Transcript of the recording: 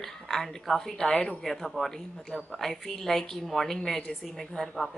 And काफ़ी tired हो गया था बॉडी, मतलब I feel like कि मॉर्निंग में जैसे ही मैं घर वापस।